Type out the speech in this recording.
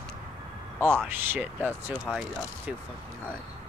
Oh shit, that's too high. That's too fucking high.